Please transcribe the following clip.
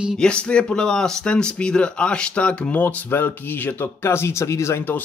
Jestli je podle vás ten speeder až tak moc velký, že to kazí celý design toho.